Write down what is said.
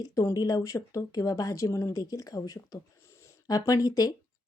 तोंडी लावू शकतो किंवा भाजी म्हणून देखील खाऊ शकतो. आपण इथे.